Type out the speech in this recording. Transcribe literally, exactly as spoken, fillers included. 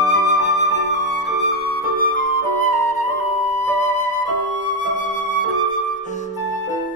(no speech)